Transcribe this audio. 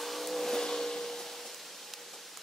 (no speech)